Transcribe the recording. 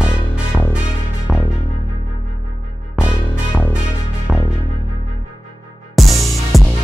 (no speech)